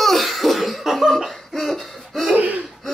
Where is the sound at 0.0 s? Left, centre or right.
Centre.